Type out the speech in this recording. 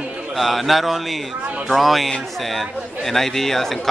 Not only drawings and ideas and